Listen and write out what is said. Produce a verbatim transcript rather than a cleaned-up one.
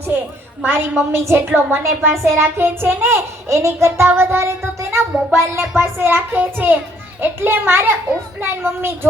છે. મારી મમ્મી જેટલો મને પાસે રાખે છે ને, એની કરતાં વધારે તો તેના મોબાઈલને પાસે રાખે છે. એટલે મારે ઓફલાઈન મમ્મી.